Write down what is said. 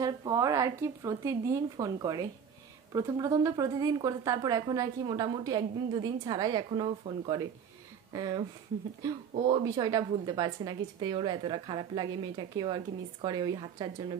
তারপর আর কি প্রতিদিন ফোন করে। প্রথম প্রথম তো প্রতিদিন করতো, তারপর এখন আর কি মোটামুটি একদিন দুদিন ছাড়াই এখনও ফোন করে। ও বিষয়টা ভুলতে পারছে না কিছুতেই, ওরও এতটা খারাপ লাগে, মেয়েটাকেও আর কি মিস করে ওই হাতটার জন্য।